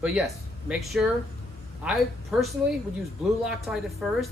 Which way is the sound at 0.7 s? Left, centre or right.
Centre.